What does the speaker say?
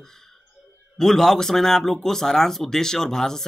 मूल भाव को समझना है आप लोग को, सारांश, उद्देश्य और भाषा।